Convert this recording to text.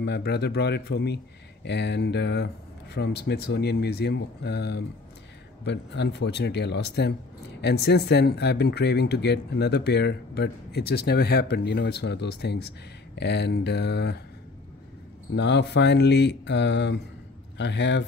My brother brought it for me, and from Smithsonian Museum, but unfortunately I lost them. And since then I've been craving to get another pair, but it just never happened. You know, it's one of those things. And now finally I have.